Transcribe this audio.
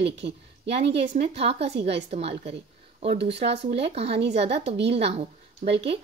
लिखें, यानी कि इसमें था का सीगा इस्तेमाल करें। और दूसरा असूल है कहानी ज़्यादा तवील ना हो, बल्कि।